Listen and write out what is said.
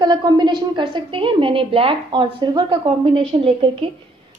Colour combination कर सकते हैं। मैंने ब्लैक और सिल्वर का कॉम्बिनेशन लेकर के।